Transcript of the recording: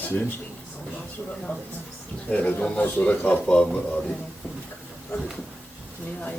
Evet, ondan sonra kalpağımı alayım.